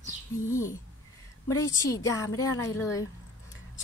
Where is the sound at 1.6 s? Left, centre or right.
Centre.